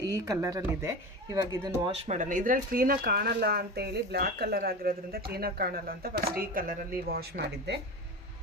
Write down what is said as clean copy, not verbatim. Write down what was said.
ಈ ಕಲರಲ್ಲಿದೆ. ಇವಾಗ ಇದನ್ನು ವಾಶ್ ಮಾಡೋಣ. ಇದರಲ್ಲಿ ಕ್ಲೀನಾಗಿ ಕಾಣಲ್ಲ ಅಂತ ಹೇಳಿ, ಬ್ಲ್ಯಾಕ್ ಕಲರ್ ಆಗಿರೋದ್ರಿಂದ ಕ್ಲೀನಾಗಿ ಕಾಣಲ್ಲ ಅಂತ ಫಸ್ಟ್ ಈ ಕಲರಲ್ಲಿ ವಾಶ್ ಮಾಡಿದ್ದೆ.